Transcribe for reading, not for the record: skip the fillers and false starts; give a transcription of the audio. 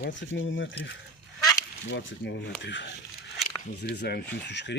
20 мм, 20 мм. Зрізаємо цю сучкарі.